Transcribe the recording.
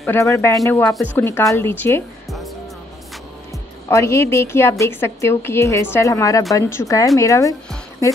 Rubber band है वो आप इसको निकाल दीजिए। और ये देखिए, आप देख सकते हो कि ये हेयर स्टाइल हमारा बन चुका है। मेरे